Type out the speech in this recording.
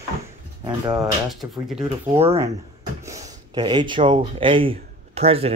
And asked if we could do the floor, and the HOA president.